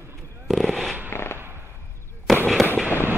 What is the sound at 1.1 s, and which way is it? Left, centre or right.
Fireworks, left.